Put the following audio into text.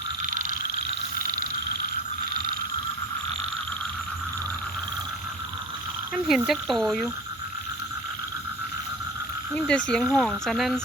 มันเห็นจักโตอยู่ ยินแต่เสียงฮ้องสนั่น